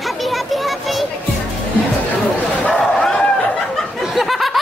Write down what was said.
Happy, happy, happy.